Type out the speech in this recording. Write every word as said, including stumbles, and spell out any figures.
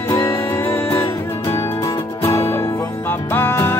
All over my body.